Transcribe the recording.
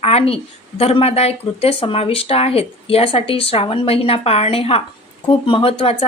आणि धर्मादाय कृत्ये समाविष्ट आहेत. यासाठी श्रावण महिना पाळणे हा खूप महत्त्वाचा.